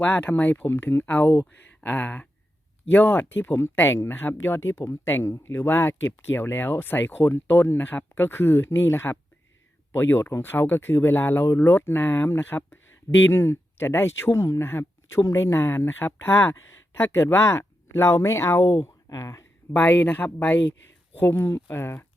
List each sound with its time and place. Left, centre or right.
0.0 s speech: left
1.8 s a sound: left
2.9 s speech: left
19.7 s speech: left
21.2 s speech: left